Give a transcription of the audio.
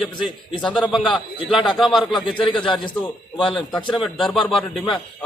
చెప్పేసి ఈ సందర్భంగా ఇట్లాంటి అక్రమార్కులకు హెచ్చరిక జారీ చేస్తూ వాళ్ళని తక్షణమే దర్బార్ బార్.